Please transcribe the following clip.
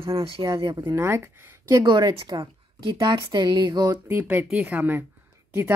Αθανασιάδη από την ΑΕΚ και Γκορέτσκα. Κοιτάξτε λίγο τι πετύχαμε.